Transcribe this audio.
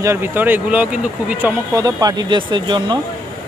ভিতরে এগুলোও কিন্তু খুবই চমকপ্রদ পার্টি ড্রেসের জন্য।